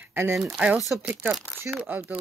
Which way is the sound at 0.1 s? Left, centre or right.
Right.